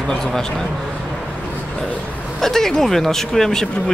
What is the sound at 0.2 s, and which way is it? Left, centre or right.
Speech, centre.